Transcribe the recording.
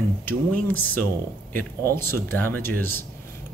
In doing so, it also damages